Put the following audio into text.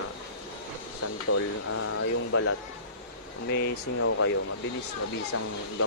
Santol, yung balat. May singaw kayo, mabilis, mabisang.